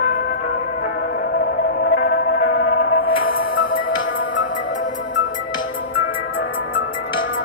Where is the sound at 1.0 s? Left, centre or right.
Left.